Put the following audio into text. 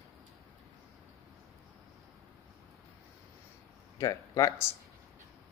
Okay, relax.